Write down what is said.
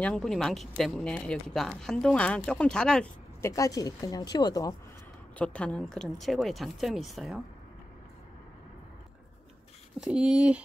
영양분이 많기 때문에 여기가 한동안 조금 자랄 때까지 그냥 키워도 좋다는 그런 최고의 장점이 있어요. 이